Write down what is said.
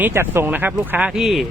นี้จัดส่งนะครับ ลูกค้าที่